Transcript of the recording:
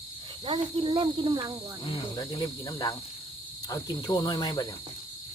แล้วจะกินเล่มกินน้ำลังบ่ แล้วจึงรีบกินน้ำดัง เอากินโชว์น้อยไหมบัดเนี่ย